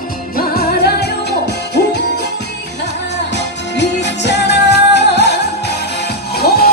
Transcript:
말아요. 우리가 있잖아.